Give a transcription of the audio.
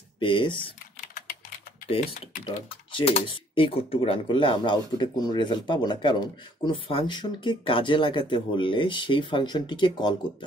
Space test.js। এই কোডটুকু run করলে আমরা আউটপুটে কোনো রেজাল্ট পাবো না, কারণ কোনো ফাংশনকে কাজে লাগাতে হলে সেই ফাংশনটিকে কল করতে।